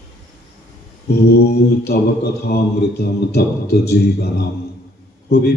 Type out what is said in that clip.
ওম তব কথামৃতম তপ্ত জীবনম। কবি।